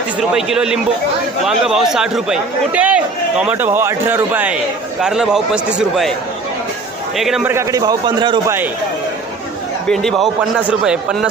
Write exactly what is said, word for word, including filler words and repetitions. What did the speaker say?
तीस रुपये किलो लिंबू. वांग भाव साठ रुपये. कुठे? टोमॅटो भाव अठरा रुपये. कारलं भाव पस्तीस रुपये. एक नंबर काकडी भाव पंधरा रुपये. भेंडी भाव पन्नास रुपये, पन्नास.